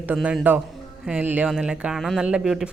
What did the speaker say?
കിട്ടുന്നുണ്ടോ ഇല്ലയോ എന്നെല്ലാം കാണാൻ നല്ല ബ്യൂട്ടിഫുൾ.